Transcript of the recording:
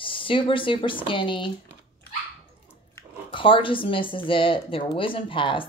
Super, super skinny. Car just misses it. They're whizzing past.